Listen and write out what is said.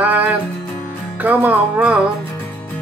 Come on, run.